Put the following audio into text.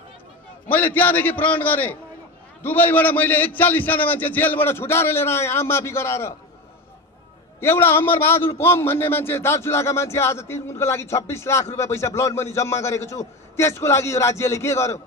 मैले त्यहाँदेखि प्रण गरेँ। दुबईबाट मैले 41 जना मान्छे जेलबाट छुटाएर लिएर आएँ आम माफी गराएर। एउटा अमर बहादुर पम भन्ने मान्छे दार्चुलाका मान्छे आज उनको लागि 26 लाख रुपियाँ पैसा ब्लड मनी जम्मा गरेको छु। त्यसको लागि यो राज्यले के गर्यो?